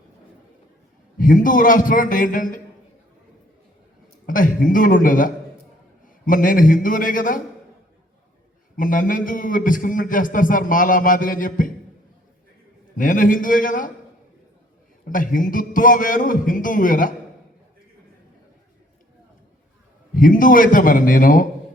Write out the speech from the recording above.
హిందూ రాష్ట్రం అంటే ఏంటండి? అంటే హిందువులు ఉండేదా? మరి నేను హిందువునే కదా, మరి నన్ను ఎందుకు డిస్క్రిమినేట్ చేస్తారు సార్ మాలా మాదిగా అని చెప్పి? నేను హిందువే కదా. అంటే హిందుత్వ వేరు, హిందువు వేరా? హిందువు అయితే మరి నేను.